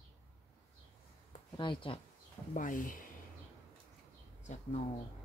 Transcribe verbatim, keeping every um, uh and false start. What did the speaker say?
ไล่จากใบ จากหนอ